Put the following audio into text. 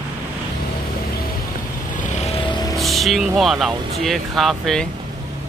新化老街咖啡。